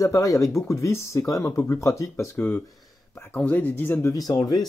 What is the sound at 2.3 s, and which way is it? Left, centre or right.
Speech, left.